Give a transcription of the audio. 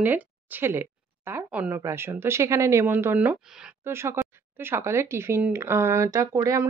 ছেলে, তার অন্নপ্রাশন, তো সেখানে নেমন্তন্ন। তো সকালে টিফিনটা করে আমরা।